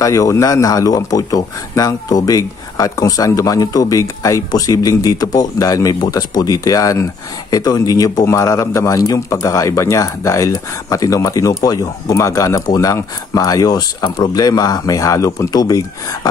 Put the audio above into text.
Tayo na nahaluan po ito ng tubig at kung saan dumaan yung tubig ay posibleng dito po dahil may butas po dito yan. Ito, hindi nyo po mararamdaman yung pagkakaiba niya dahil matino-matino po yung gumagana po ng maayos. Ang problema, may halo pong tubig.